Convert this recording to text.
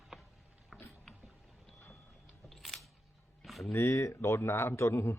อันนี้โดนน้ำจน